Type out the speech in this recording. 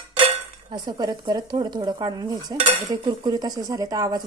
असं करत करत थोडं थोडं काढून घ्यायचं. अगदी कुरकुरीत असे झाले तर आवाज.